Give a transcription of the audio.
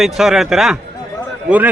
5,000 ಹೇಳ್ತೀರಾ? ಮೂರನೇ.